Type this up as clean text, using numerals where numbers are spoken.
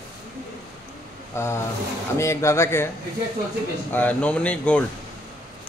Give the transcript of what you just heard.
আমি এক দাদাকে নমিনি গোল্ড।